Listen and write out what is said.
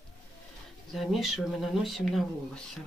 Замешиваем и наносим на волосы.